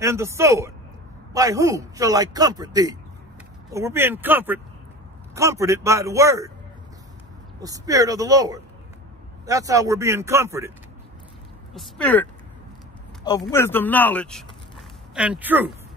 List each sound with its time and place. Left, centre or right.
0.0 s speech: centre
7.6 s speech: centre
11.7 s speech: centre
13.4 s speech: centre